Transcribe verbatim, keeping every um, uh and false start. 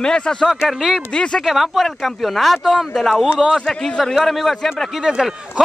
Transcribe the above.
Mesa Soccer League dice que van por el campeonato de la U doce. Aquí su servidor, amigo de siempre, aquí desde el